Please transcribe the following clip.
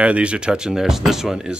These are touching there, so this one is